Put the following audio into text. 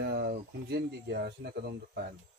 ꯈꯣꯡꯖꯦꯜꯒꯤ ꯒꯤꯌꯥꯔꯁꯤꯅ ꯀꯗꯣꯝꯗ ꯄꯥꯜꯂꯤ?